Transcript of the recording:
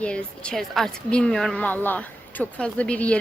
Yeriz, içeriz artık bilmiyorum valla. Çok fazla bir yer.